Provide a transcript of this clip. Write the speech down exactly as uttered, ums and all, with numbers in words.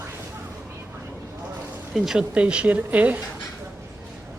তিনশো তেইশের এ।